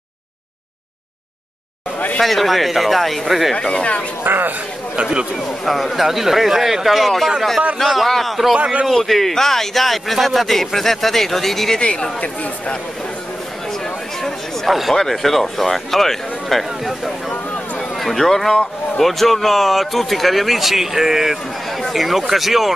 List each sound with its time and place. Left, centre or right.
2.2 s speech: centre
3.6 s speech: left
4.2 s speech: right
5.4 s speech: centre
11.8 s speech: left
14.7 s speech: centre
17.9 s speech: centre